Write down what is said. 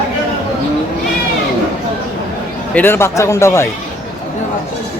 এটার বাচ্চা কোনটা ভাই?